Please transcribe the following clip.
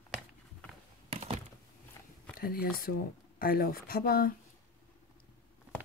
Dann hier so I Love Papa.